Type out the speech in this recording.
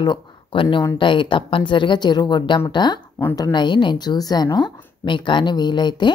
కొన్ని ఉంటాయి తప్పనిసరిగా చెరువు ఒడ్డమ్మట ఉంటున్నాయి, నేను చూశాను. మీకు కానీ వీలైతే.